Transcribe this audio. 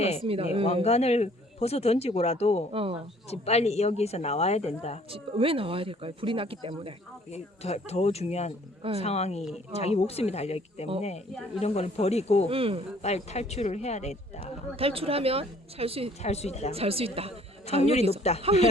맞습니다. 네, 왕관을 벗어 던지고라도 지금 빨리 여기서 나와야 된다. 왜 나와야 될까요? 불이 났기 때문에. 이게 더 중요한 상황이 자기 목숨이 달려있기 때문에 이제 이런 거는 버리고 빨리 탈출을 해야 된다. 탈출하면 살 수 있다. 살 수 있다. 자, 여기서 확률이 높다. 확률이.